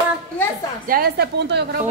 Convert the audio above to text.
Más piezas. Ya a este punto yo creo que